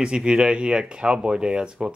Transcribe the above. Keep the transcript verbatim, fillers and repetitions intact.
C P J, he had cowboy day at school.